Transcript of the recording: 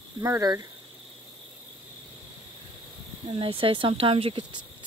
Murdered. And they say sometimes you could